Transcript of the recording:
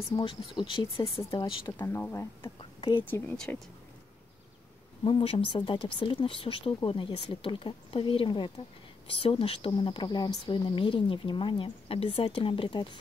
Возможность учиться и создавать что-то новое, так креативничать. Мы можем создать абсолютно все, что угодно, если только поверим в это. Все, на что мы направляем свое намерение, внимание, обязательно обретает.